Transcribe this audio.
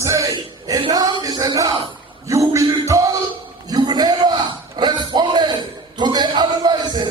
Say, enough is enough. You've been told, you've never responded to the advices.